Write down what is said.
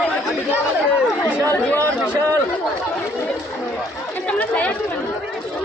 বিশাল জোয়ার, বিশাল।